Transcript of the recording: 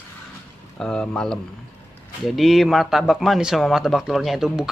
malam. Jadi martabak manis sama martabak telurnya itu buka.